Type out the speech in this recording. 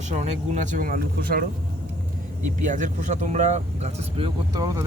অনেক গুণ আছে এবং আলুর খোসারও। এই পেঁয়াজের খোসা তোমরা গাছে স্প্রেও করতে পারো, তাতে।